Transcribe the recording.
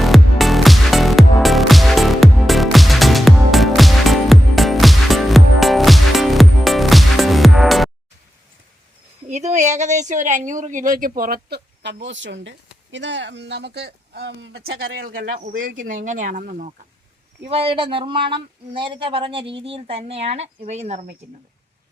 ഇതും ഏകദേശം ഒരു 500 കിലോയ്ക്ക് പുറത്ത് കമ്പോസ്റ്റ് ഉണ്ട്. ഇത് നമുക്ക് പച്ചക്കറികൾക്കെല്ലാം ഉപയോഗിക്കുന്നത് എങ്ങനെയാണെന്ന് നോക്കാം. ഇവയുടെ നിർമ്മാണം നേരത്തെ പറഞ്ഞ രീതിയിൽ തന്നെയാണ് ഇവയും നിർമ്മിക്കുന്നത്.